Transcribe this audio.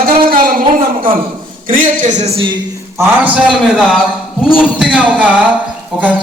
రకరకాల మూఢనమ్మకాలు క్రియేట్ చేసేసి పాఠశాల మీద పూర్తిగా ఒక